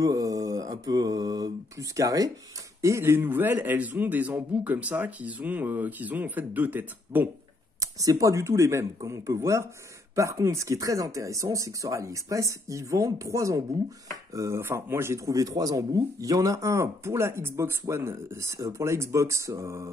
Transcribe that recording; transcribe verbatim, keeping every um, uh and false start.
Euh, un peu euh, plus carré. Et les nouvelles, elles ont des embouts comme ça qu'ils ont, euh, qu'ils ont en fait deux têtes. Bon, c'est pas du tout les mêmes, comme on peut voir. Par contre, ce qui est très intéressant, c'est que sur AliExpress, ils vendent trois embouts. Euh, enfin, moi, j'ai trouvé trois embouts. Il y en a un pour la Xbox One, euh, pour la Xbox euh,